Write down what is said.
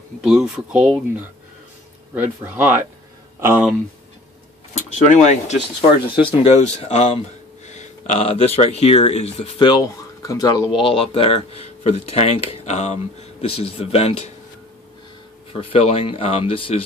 Blue for cold and red for hot. So anyway, just as far as the system goes, this right here is the fill, comes out of the wall up there for the tank. This is the vent for filling. This is